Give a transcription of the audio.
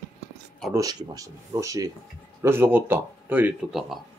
あ、ロシ来ましたね。ロシ、ロシどこおったん？トイレ行っとったんか。